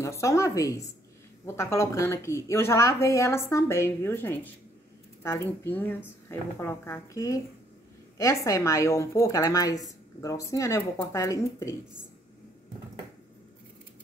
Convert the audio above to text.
Ó, só uma vez. Vou tá colocando aqui. Eu já lavei elas também, viu, gente? Tá limpinhas. Aí eu vou colocar aqui. Essa é maior um pouco, ela é mais grossinha, né? Eu vou cortar ela em três.